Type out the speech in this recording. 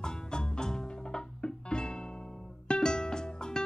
(no speech)